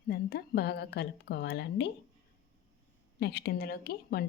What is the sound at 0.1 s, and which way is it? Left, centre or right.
Speech, left.